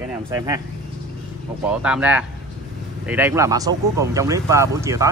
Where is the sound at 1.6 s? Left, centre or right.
Centre.